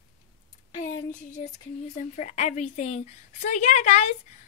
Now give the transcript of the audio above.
And you just can use them for everything. So yeah, guys.